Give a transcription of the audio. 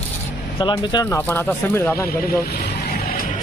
चला मित्रांनो, आपण आता समीर दादांकडे जाऊ.